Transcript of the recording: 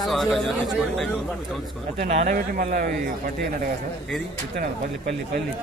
Aadhaar card xerox తెచ్చుకొని రైతులందరూ విత్తనాలు తీసుకొని. అయితే నానబెట్టి మళ్ళీ పట్టి అయినట్టు కదా సార్? ఏది? విత్తనాలు పల్లి పల్లి పల్లి.